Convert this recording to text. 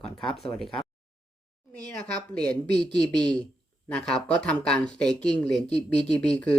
ก่อนครับ สวัสดีครับ นี้นะครับเหรียญ BGB นะครับ ก็ทำการ staking เหรียญ BGB คือ